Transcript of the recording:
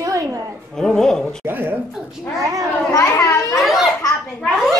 Doing that? I don't know. What you I have? I have. I know what happened.